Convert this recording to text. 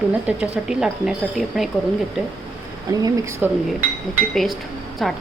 ना, त्याच्यासाठी लाटण्यासाठी आपण हे करून घेतो आहे आणि हे मिक्स करून घेऊ. याची पेस्ट.